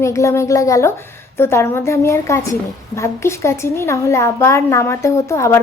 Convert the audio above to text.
মেঘলা মেঘলা গেল, তো তার মধ্যে আমি আর কাচিনি, ভাগ্যিস কাচিনি, না হলে আবার নামাতে হতো, আবার।